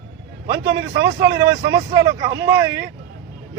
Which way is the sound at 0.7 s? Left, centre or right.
Right.